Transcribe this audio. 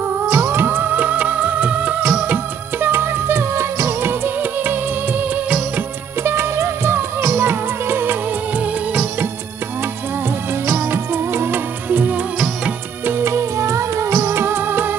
रात अंधेरी डर मोहे लागे, आजा रे आजा पिया निंदिया ना।